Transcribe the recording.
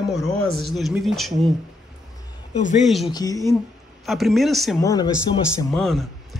Amorosa de 2021. Eu vejo que a primeira semana vai ser uma semana